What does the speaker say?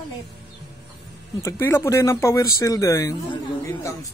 Tagpila po din ng power cell dahil. Bintang.